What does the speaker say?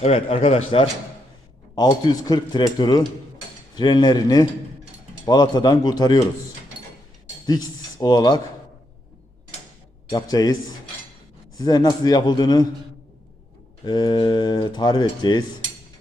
Evet arkadaşlar, 640 traktörü frenlerini balatadan kurtarıyoruz. Dik olarak yapacağız. Size nasıl yapıldığını tarif edeceğiz.